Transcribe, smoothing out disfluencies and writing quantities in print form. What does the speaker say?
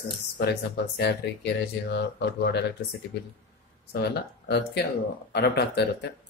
For example, salary, carriage outward, electricity bill. So ಅವೆಲ್ಲ ಅದಕ್ಕೆ ಅದು ಅಡಾಪ್ಟ್ ಆಗ್ತಾ ಇರುತ್ತೆ.